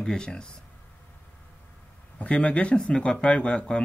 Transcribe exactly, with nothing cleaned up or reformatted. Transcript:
Migrations. Okay, migrations zimekuwa apply kwa, kwa.